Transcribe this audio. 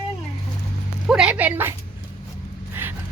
ผู้ใดเป็นไหม